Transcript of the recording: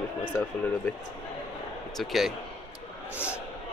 With myself a little bit. It's okay.